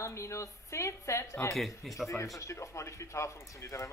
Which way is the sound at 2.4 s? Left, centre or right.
Left.